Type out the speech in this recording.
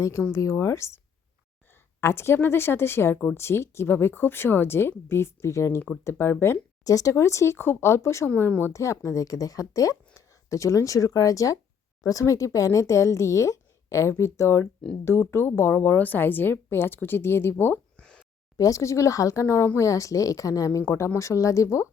আলাইকুম ভিউয়ার্স, আজকে আপনাদের সাথে শেয়ার করছি কিভাবে খুব সহজে বিফ বিরিয়ানি করতে পারবেন। চেষ্টা করেছি খুব অল্প সময়ের মধ্যে আপনাদেরকে দেখাতে। তো চলুন শুরু করা যাক। প্রথমে একটি প্যানে তেল দিয়ে এর ভিতর দুটো বড় বড় সাইজের পেঁয়াজ কুচি দিয়ে দিব। পেঁয়াজ কুচিগুলো হালকা নরম হয়ে আসলে এখানে আমি গোটা মশলা দিব।